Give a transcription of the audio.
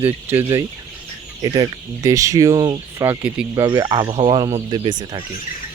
হচ্ছে যে এটা দেশীয় প্রাকৃতিকভাবে আবহাওয়ার মধ্যে বেঁচে থাকে।